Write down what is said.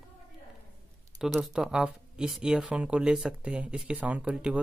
तो दोस्तों आप इस ईयरफोन को ले सकते हैं, इसकी साउंड क्वालिटी बहुत।